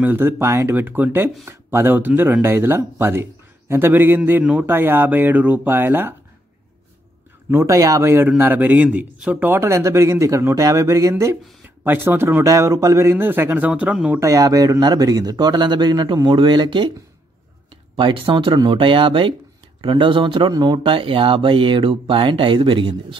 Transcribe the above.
మిగులుతుంది. పాయింట్ పెట్టుకుంటే 10 అవుతుంది, 2 5ల 10. ఎంత పెరిగింది? 157 రూపాయల 157.5 పెరిగింది. సో టోటల్ ఎంత పెరిగింది? ఇక్కడ 150 పెరిగింది. ఫస్ట్ సంవత్సరం 150 రూపాయలు పెరిగింది, సెకండ్ సంవత్సరం 157.5 పెరిగింది. టోటల్ ఎంత పెరిగినట్టు? 3000కి ఫస్ట్ సంవత్సరం 150, రెండవ సంవత్సరం 157.5 పెరిగింది.